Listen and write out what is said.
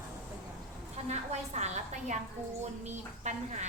ธนไวยสารรัตยางกูลมีปัญหา